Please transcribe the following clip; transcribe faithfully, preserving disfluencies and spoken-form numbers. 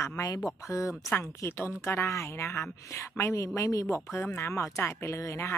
ไม่บวกเพิ่มสั่งกี่ต้นก็ได้นะคะ ไม่มีไม่มีบวกเพิ่มนะเหมาจ่ายไปเลยนะคะ